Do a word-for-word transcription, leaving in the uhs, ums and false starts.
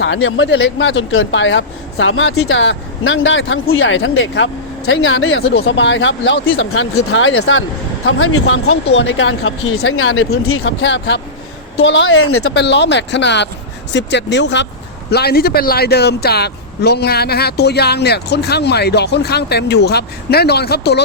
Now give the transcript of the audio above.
สารเนี่ยไม่ได้เล็กมากจนเกินไปครับ สามารถที่จะนั่งได้ทั้งผู้ใหญ่ทั้งเด็กครับ ใช้งานได้อย่างสะดวกสบายครับ แล้วที่สำคัญคือท้ายเนี่ยสั้นทำให้มีความคล่องตัวในการขับขี่ใช้งานในพื้นที่คับแคบครับ ตัวล้อเองเนี่ยจะเป็นล้อแม็กขนาด สิบเจ็ด นิ้วครับ ลายนี้จะเป็นลายเดิมจากโรงงานนะฮะ ตัวยางเนี่ยค่อนข้างใหม่ดอกค่อนข้างเต็มอยู่ครับ แน่นอนครับตัวรถ